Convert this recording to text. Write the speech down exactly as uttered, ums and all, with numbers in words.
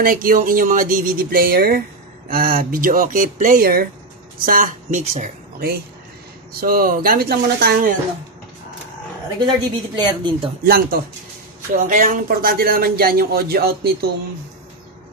Connect yung inyong mga D V D player, uh, video okay player sa mixer. Okay? So, gamit lang muna tayo ngayon, no? Uh, regular D V D player din to, lang to. So, ang kailangan importante lang naman dyan, yung audio out nitong